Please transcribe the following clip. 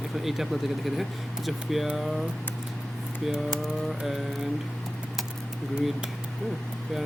এখন এইটা আপনাদেরকে দেখে দেখে হচ্ছে fair and grid, হ্যাঁ, ফেয়ার।